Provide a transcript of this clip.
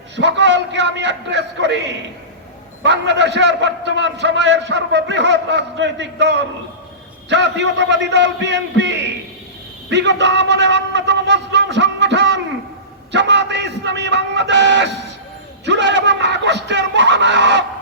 সকলকে আমি অ্যাড্রেস করি। বাংলাদেশের বর্তমান সময়ের সর্ববৃহৎ রাজনৈতিক দল জাতীয়তাবাদী দল বিএনপি, বিগত আমলের অন্যতম মজলুম সংগঠন জামাতে ইসলামী বাংলাদেশ, জুলাই এবং আগস্টের মহানায়ক।